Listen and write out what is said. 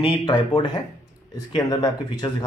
Mini tripod है, इसके अंदर मैं आपके फीचर्स दिखा।